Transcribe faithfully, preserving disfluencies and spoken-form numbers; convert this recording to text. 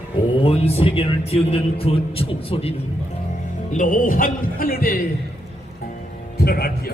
온 세계를 뒤흔든 그 총소리는 노환 하늘의 벼락이었.